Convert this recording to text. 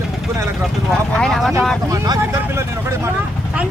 ముగ్గురు. నాకు ఇద్దరు పిల్లలు, నేను ఒకటే మాట.